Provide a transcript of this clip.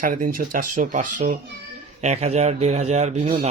350, 400, 500, 1000, 1500 বিভিন্ন দাম।